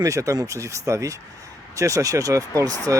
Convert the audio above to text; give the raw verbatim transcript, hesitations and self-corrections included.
Się temu przeciwstawić. Cieszę się, że w Polsce